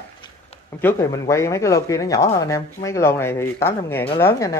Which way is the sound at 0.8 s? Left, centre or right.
Centre.